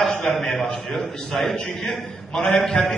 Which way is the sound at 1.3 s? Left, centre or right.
Centre.